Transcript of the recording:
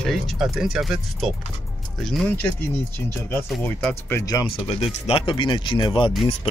Și aici, atenție, aveți stop. Deci nu încetiniți, ci încercați să vă uitați pe geam să vedeți dacă vine cineva dinspre.